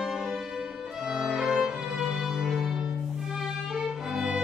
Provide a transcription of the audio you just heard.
(no speech)